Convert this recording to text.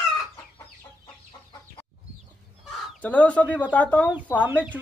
चलो दोस्तों अभी बताता हूँ फार्म में।